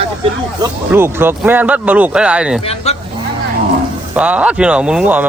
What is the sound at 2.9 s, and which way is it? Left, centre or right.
Speech, centre.